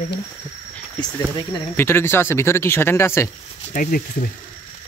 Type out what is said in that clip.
দেখা যায় কিনা দেখেন। ভিতরে কিছু আছে? ভিতরে কি শয়তানটা আছে? তাই তো দেখতেছি ভাই।